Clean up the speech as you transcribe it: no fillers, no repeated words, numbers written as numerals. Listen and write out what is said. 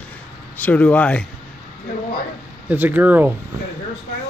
So do I. It's a girl. You got a hairstyle?